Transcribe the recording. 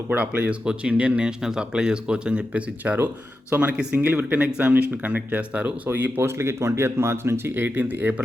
కూడా అప్లై చేసుకోవచ్చు, Indian nationals apply చేసుకోవచ్చు అని చెప్పేసి ఇచ్చారు. సో మనకి single written examination conduct చేస్తారు. సో ఈ పోస్టులకి 20th March నుంచి 18th April.